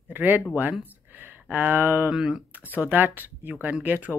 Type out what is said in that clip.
red ones, so that you can get your